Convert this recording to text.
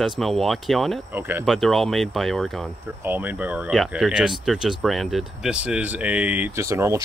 Says Milwaukee on it. Okay. But they're all made by Oregon. They're all made by Oregon. Yeah, okay. They're just branded. This is just a normal